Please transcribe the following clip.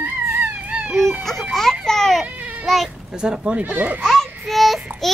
Eggs are like. Is that a funny book? X is.